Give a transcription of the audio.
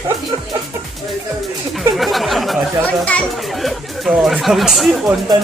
Shout out. So, si Pontan.